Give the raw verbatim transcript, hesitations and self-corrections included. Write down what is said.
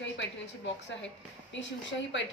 पैठणीचे box आहेत. मी शिवशाही पैठणी.